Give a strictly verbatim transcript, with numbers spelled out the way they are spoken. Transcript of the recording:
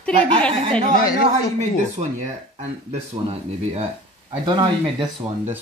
I, I, I know, I know how you made this one, yeah, and this one uh, maybe. Uh, I don't know how you made this one. This.